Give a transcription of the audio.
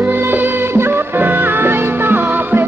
ចប់ហើយតไป។